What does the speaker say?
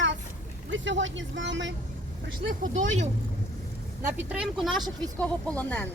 Ми сьогодні з вами прийшли ходою на підтримку наших військовополонених.